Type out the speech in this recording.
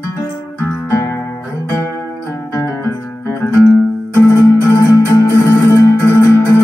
(no speech)